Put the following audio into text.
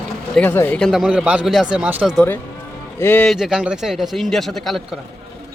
ঠিক আছে। এখানটা মনে করেন বাঁশগুলি আছে, মাছ টাছ ধরে। এই যে গাংটা দেখছেন, এটা হচ্ছে ইন্ডিয়ার সাথে কালেক্ট করা।